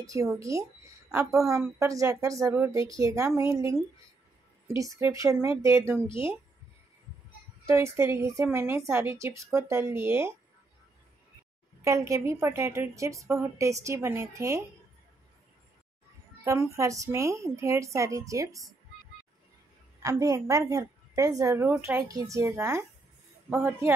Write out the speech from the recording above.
देखी होगी, आप वहाँ पर जाकर ज़रूर देखिएगा, मैं लिंक डिस्क्रिप्शन में दे दूँगी। तो इस तरीके से मैंने सारी चिप्स को तल लिए। कल के भी पोटैटो चिप्स बहुत टेस्टी बने थे, कम खर्च में ढेर सारी चिप्स। अभी एक बार घर पे ज़रूर ट्राई कीजिएगा, बहुत ही।